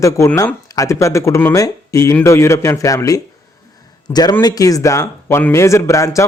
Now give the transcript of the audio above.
కూడిన అతిపెద్ద కుటుంబమే ఈ Indo European family. Germanic is the one major branch of.